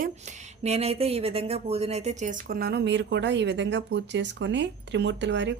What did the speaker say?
నేనైతే ఈ విధంగా పూజనైతే చేసుకున్నాను. మీరు కూడా ఈ విధంగా పూజ చేసుకొని త్రిమూర్తుల వారి.